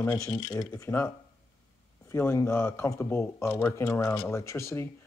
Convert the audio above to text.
Mention, if you're not feeling comfortable working around electricity,